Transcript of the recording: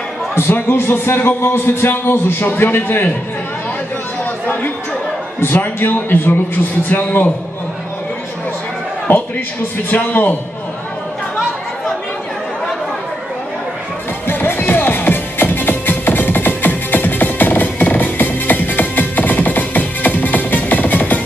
За Гуш, за Серго много специално, за шампионите. За Ангел и за Любчо специално. От Ришко специално.